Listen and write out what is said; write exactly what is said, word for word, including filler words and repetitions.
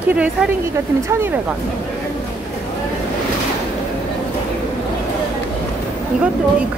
킬로에 살인기 같으면 천이백 원. 이것도 이